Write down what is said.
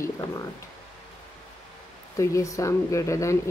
8। तो ये sum greater than.